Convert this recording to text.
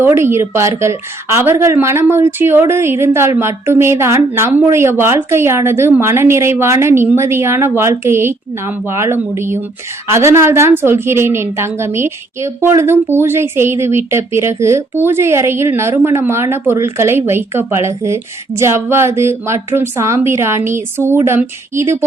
இருப்பார்கள். அவர்கள் மனமகிழ்ச்சியோடு இருந்தால் மட்டுமே தான் நம்முடைய வாழ்க்கையானது மனநிறைவான நிம்மதியான வாழ்க்கையை நாம் வாழ முடியும். அதனால் தான் சொல்கிறேன் என் தங்கமே, எப்பொழுதும் பூஜை செய்துவிட்ட பிறகு பூஜை அறையில் நறுமணமான பொருட்களை வைக்க பழகு. ஜவ்வாது மற்றும் சாம்பிராணி, சூடம் இது.